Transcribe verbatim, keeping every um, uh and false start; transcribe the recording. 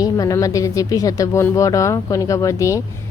মানে আমাদের যে পিসাতো বোন বড় কণিকা বর্দি।